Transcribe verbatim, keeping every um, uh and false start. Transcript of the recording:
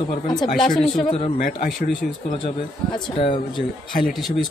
পারবেন। আচ্ছা, blush on eye shadow use করতে পারবেন, mat eyeshadow use করা যাবে। আচ্ছা। এটা যে হাইলাইট হিসেবে।